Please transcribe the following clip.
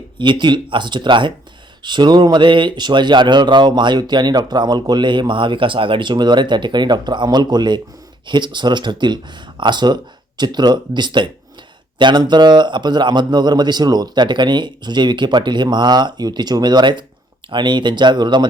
येतील असं चित्र आहे. शिरूरमध्ये शिवाजी आढळराव महायुती आणि डॉक्टर अमोल कोल्हे हे महाविकास आघाडीचे उमेदवार आहेत. त्या ठिकाणी डॉक्टर अमोल कोल्हे हेच सरस ठरतील असं चित्र दिसतंय. त्यानंतर आपण जर अहमदनगरमध्ये शिरलो, त्या ठिकाणी सुजय विखे पाटील हे महायुतीचे उमेदवार आहेत आणि त्यांच्या विरोधामध्ये.